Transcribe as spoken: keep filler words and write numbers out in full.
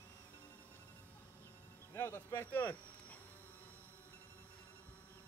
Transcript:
Não, tá despertando.